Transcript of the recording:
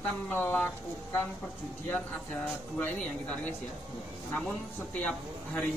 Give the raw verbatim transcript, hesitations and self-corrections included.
Kita melakukan perjudian ada dua ini yang kita rilis ya. Namun setiap hari.